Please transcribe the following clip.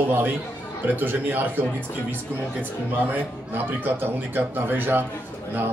Pretože my archeologickým výskumom, keď skúmame, napríklad tá unikátna väža na